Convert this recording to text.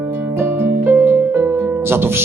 Za to.